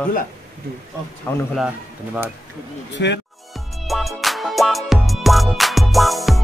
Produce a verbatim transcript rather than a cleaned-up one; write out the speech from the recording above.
आउनुहोला। धन्यवाद।